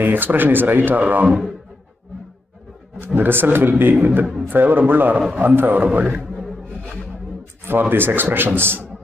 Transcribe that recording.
Expression is right or wrong. The result will be favorable or unfavorable for these expressions.